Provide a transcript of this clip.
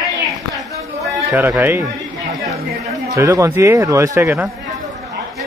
क्या रखा है? तो कौन सी है? रॉयल स्टैग है ना?